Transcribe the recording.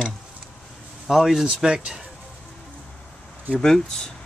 Always inspect your boots.